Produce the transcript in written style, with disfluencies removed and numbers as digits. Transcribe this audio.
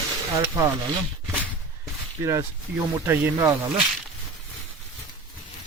Arpa alalım. Biraz yumurta yemi alalım.